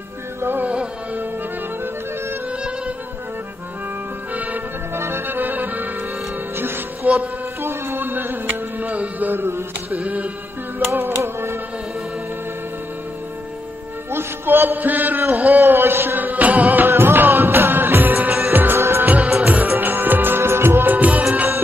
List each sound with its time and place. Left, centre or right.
0.4 s music: right
0.7 s music: right
4.3 s music: right
4.9 s accordion: right
6.5 s music: right
7.6 s a sound: right
9.3 s music: right
9.9 s music: right
10.9 s music: right
14.1 s a man's voice: right
15.6 s music: right
18.8 s music of bollywood: right
19.0 s music of bollywood: right
19.4 s music: right